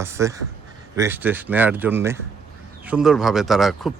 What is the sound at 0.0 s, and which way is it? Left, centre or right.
Speech, centre.